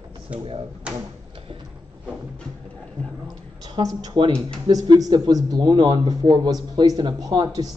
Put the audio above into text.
So we have one more. Toss-up 20. This foodstuff was blown on before it was placed in a pot to